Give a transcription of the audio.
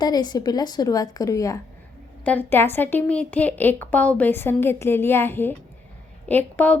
आता रेसिपीला सुरुवात करूया. तर त्यासाठी मी इथे 1 पाव बेसन घेतलेली आहे. 1 पाव.